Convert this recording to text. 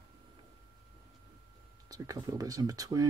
So a couple little bits in between.